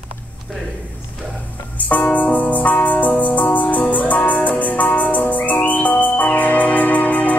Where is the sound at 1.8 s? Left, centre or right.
Left.